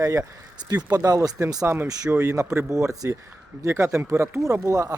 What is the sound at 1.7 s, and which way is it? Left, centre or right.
Speech, right.